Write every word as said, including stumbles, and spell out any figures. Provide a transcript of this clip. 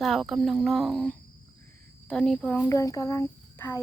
ช้ากับน้องๆ ตอนนี้พอน้องเดือนกำลังไถ